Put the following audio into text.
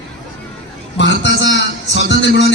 भारताचा स्वातंत्र्य मिळवण्या.